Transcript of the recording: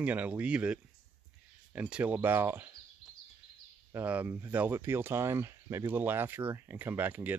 I'm gonna leave it until about Velvetpeel time, maybe a little after, and come back and get